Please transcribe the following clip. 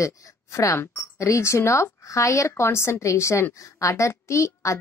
From region of higher concentration, அடர்த்தி.